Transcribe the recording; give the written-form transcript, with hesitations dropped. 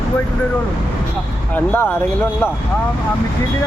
പോയിട്ടുള്ളൂ. ഉണ്ടാ ആരെങ്കിലും ഉണ്ടാ? ആ അമ്മിച്ചിന്റെ.